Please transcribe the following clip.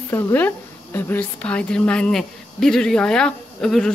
Salı, öbürü Spiderman'li. Biri rüyaya, öbürü